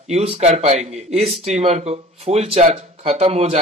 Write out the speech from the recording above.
Use कर पाएंगे। इस ट्रिमर को फुल चार्ज खत्म हो जाए।